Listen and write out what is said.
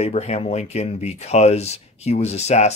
Abraham Lincoln because he was assassinated.